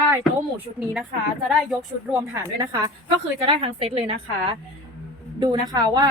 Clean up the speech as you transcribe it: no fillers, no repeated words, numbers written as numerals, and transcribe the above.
โต๊ะหมู่ชุดนี้นะคะ จะได้ยกชุดรวมฐานด้วยนะคะ ก็คือจะได้ทั้งเซตเลยนะคะ ดูนะคะว่า